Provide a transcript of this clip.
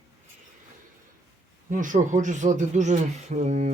Ну що, хочу сказати, дуже.